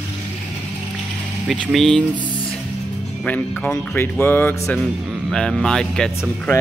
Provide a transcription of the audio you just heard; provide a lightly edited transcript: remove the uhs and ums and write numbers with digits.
Which means when concrete works and might get some